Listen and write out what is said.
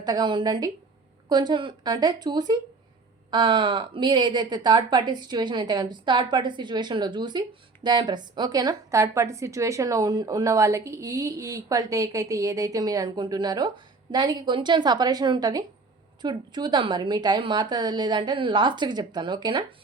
జాగ్రత్తగా ఉండండి. కొంచెం అంటే చూసి మీరు ఏదైతే third party situation అయితే కనిపిస్తుంది, థర్డ్ పార్టీ సిచ్యువేషన్లో చూసి the empress, ఓకేనా? థర్డ్ పార్టీ సిచ్యువేషన్లో ఉన్న వాళ్ళకి ఈ ఈక్వల్ టేక్ అయితే ఏదైతే మీరు అనుకుంటున్నారో దానికి కొంచెం సపరేషన్ ఉంటుంది. చూద్దాం మరి మీ టైం మారుతుందా లేదంటే నేను లాస్ట్కి చెప్తాను, ఓకేనా?